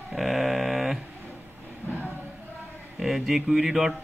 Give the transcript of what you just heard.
jQuery dot.